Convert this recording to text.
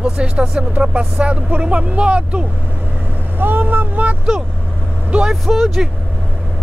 Você está sendo ultrapassado por uma moto! Uma moto do iFood!